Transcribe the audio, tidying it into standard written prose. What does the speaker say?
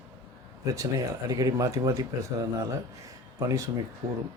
பிரச்சனை அடிக்கடி மாற்றி மாற்றி பேசுகிறதுனால பணி சுமை கூடும்.